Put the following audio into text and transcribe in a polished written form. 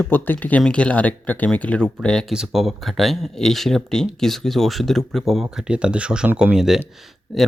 প্রত্যেকটি কেমিক্যাল আরেকটা কেমিক্যালের উপরে কিছু প্রভাব খাটায়। এই সিরাপটি কিছু কিছু ওষুধের উপরে প্রভাব খাটিয়ে তাদের শোষণ কমিয়ে দেয়। এর।